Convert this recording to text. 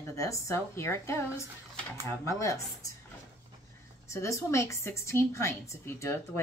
Into this, so here it goes. I have my list. So this will make 16 pints if you do it the way.